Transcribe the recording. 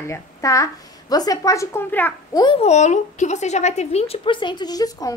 tá? Você pode comprar um rolo que você já vai ter 20% de desconto.